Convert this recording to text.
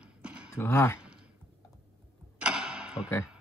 Thứ hai. Ok.